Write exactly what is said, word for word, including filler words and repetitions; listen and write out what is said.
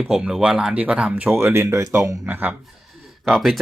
ผมหรือว่าร้านที่เขาทำโช้ค Öhlins โดยตรงนะครับ ก็พิจ